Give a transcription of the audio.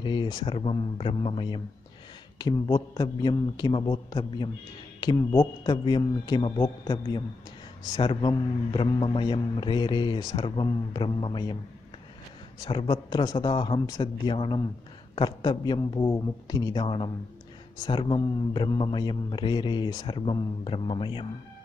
रे सर्वं ब्रह्ममयं। किं बोद्धव्यं किमबोद्धव्यं किं भोक्तव्यं किमभोक्तव्यं सर्वं ब्रह्ममयं रे रे सर्वं ब्रह्ममयं। सर्वत्र सदा हंसध्यानं कर्तव्यं भो मुक्तिनिदानं सर्वं ब्रह्ममयं रे रे सर्वं ब्रह्ममयम्।